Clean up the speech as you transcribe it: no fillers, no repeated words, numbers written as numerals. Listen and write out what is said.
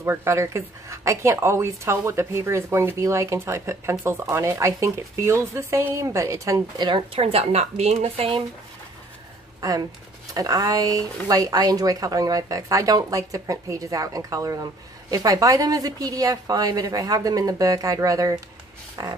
Work better because I can't always tell what the paper is going to be like until I put pencils on it. I think it feels the same, but it turns out not being the same. And I enjoy coloring my books. I don't like to print pages out and color them. If I buy them as a PDF, fine, but if I have them in the book, I'd rather